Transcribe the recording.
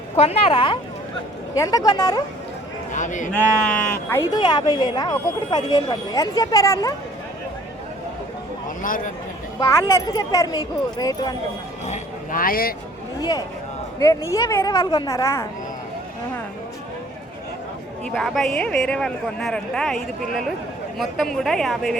కొన్నారా? ఎంత కొన్నారు? 5 50,000. ఒక్కొక్కటి 10,000 పడుతుంది. ఎంత చెప్పారు వాళ్ళు? వాళ్ళు ఎంత చెప్పారు మీకు రేటు అంటున్నా? నాయే. నీయే. నీయే వేరే వాళ్ళు కొన్నారా? ఆహా. ఈ బాబాయే వేరే వాళ్ళు కొన్నారంట. 5 పిల్లలు మొత్తం కూడా 50,000.